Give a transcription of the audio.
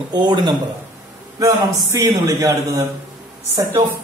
Odd നമ്പറാണ്. വേണം C എന്ന് വിളിക്കുക. അടുത്തത് സെറ്റ് ഓഫ്.